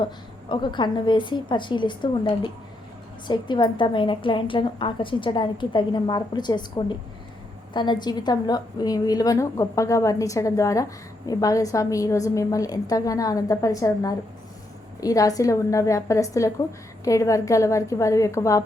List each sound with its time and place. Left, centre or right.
0.0 s a woman's voice: left